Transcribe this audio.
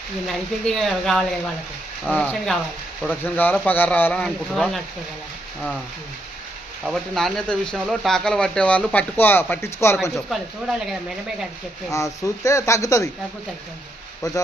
ఇక నడిపింది కావాలి కదా వాళ్ళకు, ప్రొడక్షన్ కావాలి. ప్రొడక్షన్ కావాలి, పగారు రావాలని అనుకుంటున్నారు. వాళ్ళు నడుపుతారు అలా. కాబట్టి నాణ్యత విషయంలో టాకలు పట్టే వాళ్ళు పట్టించుకోవాలి కొంచెం. పట్టించుకోవాలి, చూడాలి కదా, మనమే కదా చెప్పేది. చూస్తే తగ్గుతుంది. తగ్గుతుంది కొంచెం. కొంచెం.